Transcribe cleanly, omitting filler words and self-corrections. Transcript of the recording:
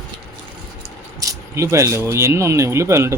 ఉల్లిపాయలు లేవు, ఎన్ని ఉన్నాయి ఉల్లిపాయలు ఉంటే.